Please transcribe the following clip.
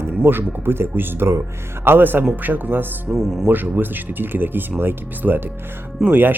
Можемо купити якусь зброю. Але з самого початку у нас, ну, може вистачити тільки на якийсь маленький пістолетик. Ну, я